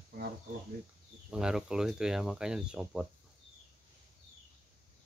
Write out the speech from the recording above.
Pengaruh keluh itu. Pengaruh keluh itu ya, makanya dicopot.